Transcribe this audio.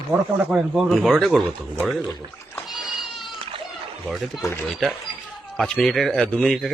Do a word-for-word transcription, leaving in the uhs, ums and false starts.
বড় ক্যামেরা করেন, বড়। বড়টাই করবো তো, বড়টাই করবো, বড়টাই তো করবো। এটা পাঁচ মিনিটের, দু মিনিটের।